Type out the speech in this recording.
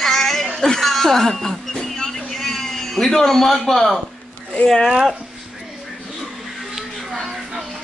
We doing a mukbang. Yeah.